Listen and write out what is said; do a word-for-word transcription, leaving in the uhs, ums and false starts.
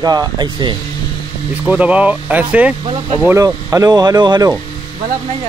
ऐसे इसको दबाओ ऐसे और बोलो hello hello hello. Bulb नहीं।